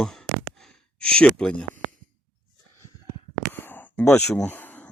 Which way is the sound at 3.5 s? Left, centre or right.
Left.